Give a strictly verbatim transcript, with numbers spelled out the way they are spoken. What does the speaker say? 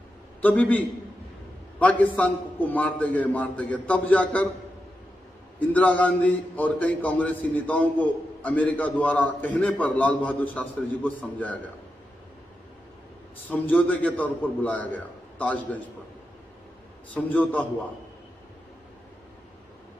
तभी भी पाकिस्तान को मारते गए मारते गए। तब जाकर इंदिरा गांधी और कई कांग्रेसी नेताओं को अमेरिका द्वारा कहने पर लाल बहादुर शास्त्री जी को समझाया गया, समझौते के तौर पर बुलाया गया ताजगंज पर, समझौता हुआ।